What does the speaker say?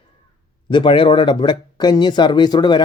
ഇത് പഴയ റോഡാട്ടോ. ഇവിടെ ഇനി സർവീസ് റോഡ് വരാൻ.